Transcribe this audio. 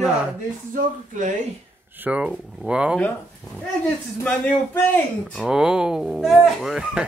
Ja, dit is ook clay. Zo, wow. Ja. En dit is mijn nieuw paint. Oh.